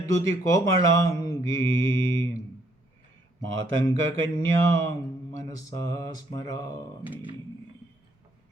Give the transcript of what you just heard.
ദ്യുതി കോമളാംഗീം മാതംഗകന്യാം മനസാ സ്മരാമി.